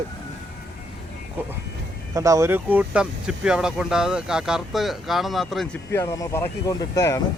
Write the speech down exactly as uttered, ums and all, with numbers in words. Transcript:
കണ്ട ഒരു കൂട്ടം ചിപ്പി അവിടെ കൊണ്ട് അത് ക- കറുത്ത് കാണുന്ന അത്രയും ചിപ്പിയാണ് നമ്മൾ പറക്കിക്കൊണ്ടിട്ടതാണ്.